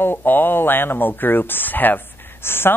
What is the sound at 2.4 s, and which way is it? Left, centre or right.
Speech, left.